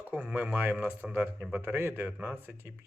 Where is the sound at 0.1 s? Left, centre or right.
Right.